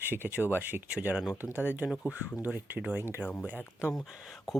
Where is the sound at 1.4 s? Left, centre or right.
Left.